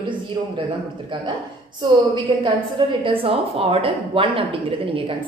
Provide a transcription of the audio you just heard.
ஜீரோங்கிறது தான் கொடுத்துருக்காங்க. So we can consider it as of order 1 அப்படிங்கிறது நீங்கள் கன்சிடர்.